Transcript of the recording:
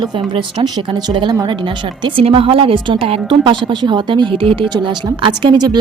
ফেম restaurant, সেখানে চলে গেলাম আমরা ডিনার সারতে। সিনেমা হল আর রেস্টুরেন্টটা একদম পাশাপাশি হওয়াতে আমি হেঁটে হেঁটেই চলে আসলাম। আজকে আমি যে